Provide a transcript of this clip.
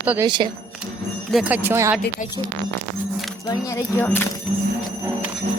તો છે, દેખાય છે, અહીંયા આરતી થાય છે. ગણ્યા રહી ગયો.